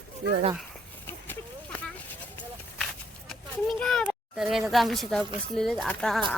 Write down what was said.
हे बघा. तर काय, आता आम्ही शेतावर बसलेले आहेत. आता.